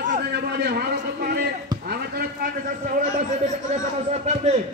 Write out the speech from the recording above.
Katanya dia harap kembali akan ke depan oleh masih bisa kerjasama sama Ferdi.